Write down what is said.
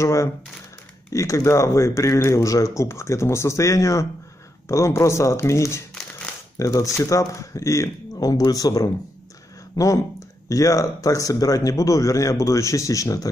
И когда вы привели уже куб к этому состоянию, потом просто отменить этот setup, и он будет собран. Но я так собирать не буду, вернее, буду частично так.